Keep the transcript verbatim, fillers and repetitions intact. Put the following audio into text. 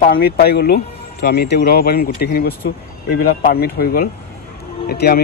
Permit পাই গ'লোঁ, তো আমি এতিয়া উৰাব পাৰিম গোটেইখিনি বস্তু। এইবিলাক পাৰ্মিট হৈ গ'ল, এতিয়া আমি।